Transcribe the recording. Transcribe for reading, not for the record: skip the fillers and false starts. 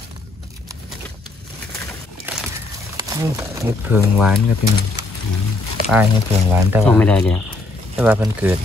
โอ้ เห็ดเผิ้งหวานครับพี่น้อง ป้ายเห็ดเผิ้งหวาน แต่ว่า ส่งไม่ได้เลย แต่ว่าเพิ่นเกิด